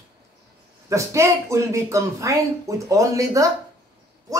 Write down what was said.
The state will be confined with only the